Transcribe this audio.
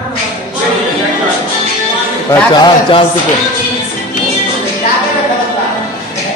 चार चार।